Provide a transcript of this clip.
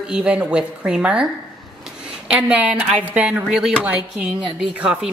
even with creamer. And then I've been really liking the Coffee